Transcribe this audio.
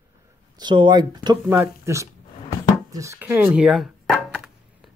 So I took this can here.